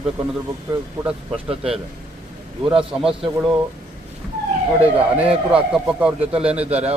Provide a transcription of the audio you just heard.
ಬೇಕು ಅನ್ನೋದ್ರ ಬಗ್ಗೆ ಕೂಡ ಸ್ಪಷ್ಟತೆ ಇದೆ. ಇವರ ಸಮಸ್ಯೆಗಳು ನೋಡಿ, ಈಗ ಅನೇಕರು ಅಕ್ಕಪಕ್ಕ ಅವ್ರ ಜೊತೆಲಿ ಏನಿದ್ದಾರೆ.